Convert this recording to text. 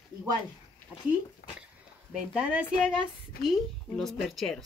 Igual, aquí, ventanas ciegas y los percheros.